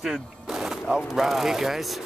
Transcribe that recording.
All right. Hey guys.